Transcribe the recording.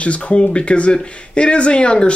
Which is cool because it is a younger